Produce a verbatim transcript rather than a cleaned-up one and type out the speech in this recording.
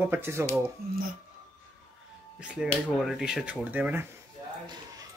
पच्चीस सौ का वो, इसलिए गाइस वो वाला टी शर्ट छोड़ दिया मैंने।